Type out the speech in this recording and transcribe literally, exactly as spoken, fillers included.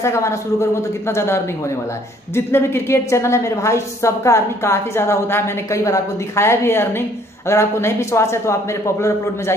कमाना शुरू करूंगा तो कितना ज्यादा अर्निंग होने वाला है। जितने भी क्रिकेट चैनल है मेरे भाई, सबका अर्निंग काफी ज्यादा होता है। मैंने कई बार आपको दिखाया भी है अर्निंग। अगर आपको नहीं विश्वास है तो आप मेरे पॉपुलर अपलोड में जाइए।